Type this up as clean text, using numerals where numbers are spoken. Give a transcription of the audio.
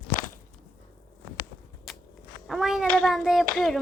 Ama yine de ben de yapıyorum.